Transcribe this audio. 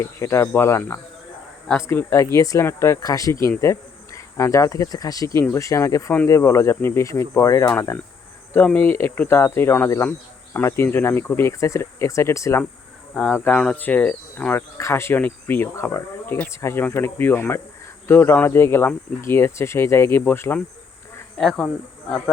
সেটা আর বলার না। আজকে গিয়েছিলাম একটা খাসি কিনতে। যার থেকে হচ্ছে খাসি কিনবো সে আমাকে ফোন দিয়ে বললো যে আপনি 20 মিনিট পরে রওনা দেন। তো আমি একটু তাড়াতাড়ি রওনা দিলাম। আমরা তিনজনে, আমি খুবই এক্সাইটেড ছিলাম, কারণ হচ্ছে আমার খাসি অনেক প্রিয় খাবার, ঠিক আছে, খাসির মাংস অনেক প্রিয় আমার। তো রওনা দিয়ে গেলাম, গিয়ে হচ্ছে সেই জায়গায় গিয়ে বসলাম। এখন।